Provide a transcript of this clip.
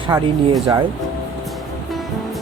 শাড়ি নিয়ে যায়।